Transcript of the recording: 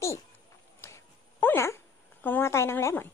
Tea. Una, kumuha tayo ng lemon.